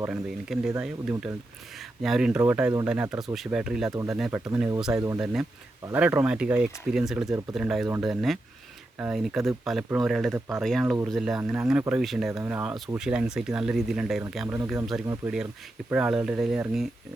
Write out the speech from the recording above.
പറയുന്നത്. എനിക്ക് എന്റേതായ ബുദ്ധിമുട്ടുകളുണ്ട്. ഞാനൊരു ഇൻട്രോവേർട്ട് ആയതുകൊണ്ട് തന്നെ, അത്ര സോഷ്യൽ ബാറ്ററി ഇല്ലാത്തതുകൊണ്ട് തന്നെ, പെട്ടെന്ന് നെർവസ് ആയതുകൊണ്ട് തന്നെ, വളരെ ട്രോമാറ്റിക്കായ എക്സ്പീരിയൻസുകൾ ചെറുപ്പത്തിലുണ്ടായതുകൊണ്ട് തന്നെ എനിക്കത് പലപ്പോഴും ഒരാളുടെ അടുത്ത് പറയാനുള്ള ഊർജ്ജമില്ല. അങ്ങനെ അങ്ങനെ കുറേ വിഷയം ഉണ്ടായിരുന്നു. അങ്ങനെ സോഷ്യൽ ആങ്സൈറ്റി നല്ല രീതിയിലുണ്ടായിരുന്നു. ക്യാമറ നോക്കി സംസാരിക്കുമ്പോൾ പേടിയായിരുന്നു. ഇപ്പോഴും ആളുകളുടെ ഇടയിൽ ഇറങ്ങി.